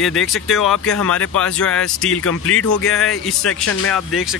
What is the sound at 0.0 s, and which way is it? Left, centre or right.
Speech, centre.